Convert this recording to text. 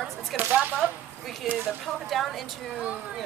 It's going to wrap up. We can either pop it down into,